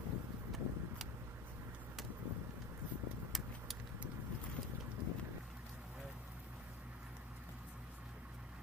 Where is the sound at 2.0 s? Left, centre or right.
Centre.